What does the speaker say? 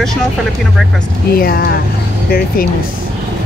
Traditional Filipino breakfast. Yeah, very famous.